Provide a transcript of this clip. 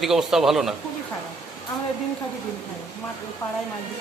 অবস্থা ভালো না? খুবই খারাপ। আমরা দিন খাটি দিন খাই, পাড়ায় মাছ।